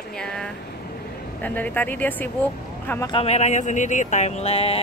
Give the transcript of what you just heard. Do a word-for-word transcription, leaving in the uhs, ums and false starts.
Ya. Dan dari tadi dia sibuk sama kameranya sendiri, time lapse.